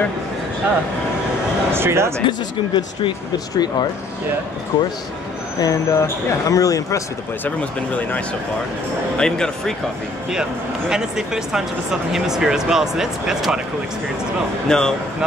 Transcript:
Street art? Good, just some good street art. Yeah. Of course. And yeah, I'm really impressed with the place. Everyone's been really nice so far. I even got a free coffee. Yeah. And it's their first time to the Southern Hemisphere as well, so that's quite a cool experience as well. No.